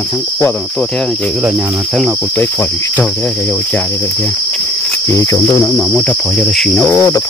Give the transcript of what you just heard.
Thằng qua đó tôi thế này chỉ là nhà mà thằng nào cũng tới khỏi trâu thế thì vô cha đi rồi thế thì chúng tôi nữa mà mua tập hỏi cho nó xì nó tập.